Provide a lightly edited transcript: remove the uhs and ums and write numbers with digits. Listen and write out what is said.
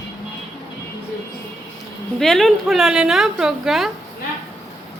Balloon ফোলালে না প্রজ্ঞা? না।